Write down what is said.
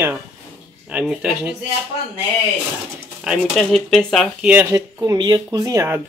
Aí muita gente cozinhar a panela. Aí muita gente pensava que a gente comia cozinhado.